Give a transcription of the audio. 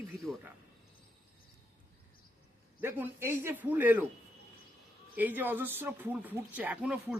ভিডিওটা। দেখুন, এই যে ফুল এলো, এই যে অজস্র ফুল ফুটছে, এখনো ফুল।